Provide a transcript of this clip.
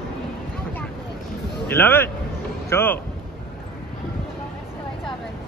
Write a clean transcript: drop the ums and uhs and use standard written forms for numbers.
You love it? Cool.